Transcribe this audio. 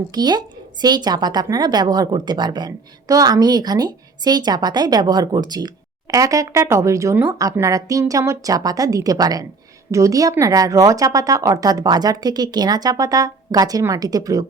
শুকিয়ে সেই চা পাতা আপনারা ব্যবহার করতে পারবেন। তো আমি এখানে সেই চা পাতাই ব্যবহার করছি। এক একটা টবের জন্য আপনারা 3 চামচ চা পাতা দিতে পারেন। যদি আপনারা র চা পাতা অর্থাৎ বাজার থেকে কেনা চা পাতা গাছের মাটিতে প্রয়োগ